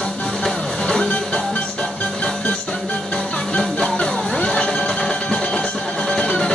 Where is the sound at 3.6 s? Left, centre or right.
Centre.